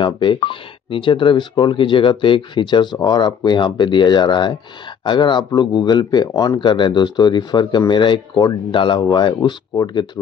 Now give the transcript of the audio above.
यहाँ पे नीचे तरफ स्क्रॉल कीजिएगा तो एक फीचर्स और आपको यहाँ पे दिया जा रहा है। अगर आप लोग गूगल पे ऑन कर रहे हैं दोस्तों, रिफर का मेरा एक कोड डाला हुआ है, उस कोड के थ्रू।